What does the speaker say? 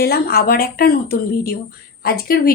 এলাম আবার একটা নতুন ভিডিও। আজকের।